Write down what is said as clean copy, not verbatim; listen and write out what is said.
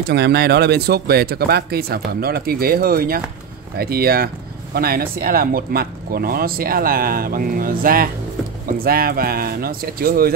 Trong ngày hôm nay đó là bên shop về cho các bác cái sản phẩm đó là cái ghế hơi nhá. Đấy thì con này nó sẽ là một mặt của nó sẽ là bằng da và nó sẽ chứa hơi.